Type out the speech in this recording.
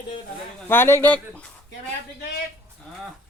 มาเด็ก ๆ เก็บแบบเด็ก